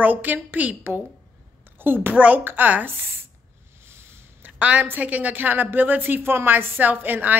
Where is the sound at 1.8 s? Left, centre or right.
Right.